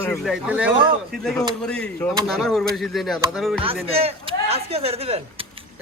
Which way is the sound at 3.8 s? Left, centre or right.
Centre.